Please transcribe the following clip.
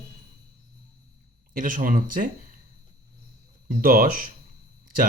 এটা সমান হচ্ছে 10 4।